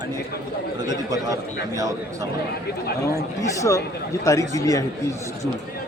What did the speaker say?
आणि प्रगतीपथावर आम्ही आहोत असं आम्हाला वाटतं. 30 जी तारीख दिली आहे, 30 जून.